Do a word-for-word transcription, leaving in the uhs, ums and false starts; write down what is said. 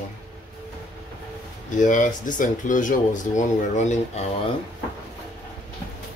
Yes, this enclosure was the one we're running our.